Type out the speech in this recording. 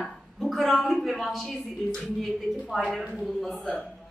Bu karanlık ve vahşi zihniyetteki faillerin bulunması.